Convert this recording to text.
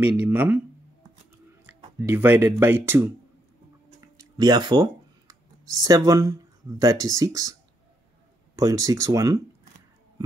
Minimum divided by 2. Therefore, 736.61.